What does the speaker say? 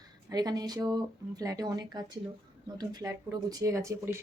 আর এখানে এসেও ফ্ল্যাটে অনেক কাজ ছিল, নতুন ফ্ল্যাট পুরো গুছিয়ে গাছিয়ে পরিষ্কার।